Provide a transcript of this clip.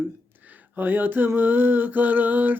Hayatımı karar.